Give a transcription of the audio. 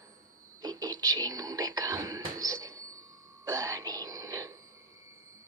The itching becomes burning.